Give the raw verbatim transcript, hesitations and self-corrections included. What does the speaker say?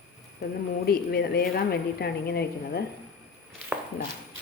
ഇതൊന്ന് മൂടി വേകാൻ വേണ്ടിയിട്ടാണ് ഇങ്ങനെ വെക്കുന്നത്. കണ്ടോ?